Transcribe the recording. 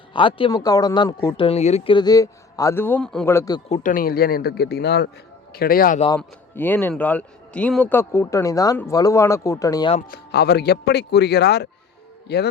அதிமுகவுடன் தான் கூட்டணி இருக்கிறது. அதுவும் உங்களுக்கு கூட்டணி இல்லையா என்று கேட்டீங்கன்னால் கிடையாதாம். ஏனென்றால் திமுக கூட்டணி தான் வலுவான கூட்டணியாம். அவர் எப்படி கூறுகிறார்?